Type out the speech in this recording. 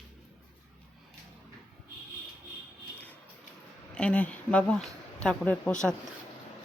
এনে বাবা ঠাকুরের প্রসাদ।